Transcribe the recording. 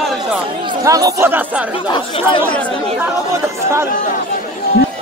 Tağo bodə sərdə. Tağo bodə sərdə.